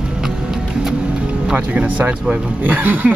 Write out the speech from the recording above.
Watch, you're going to sideswipe him.